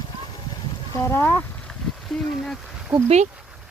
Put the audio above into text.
Tara. Kubi.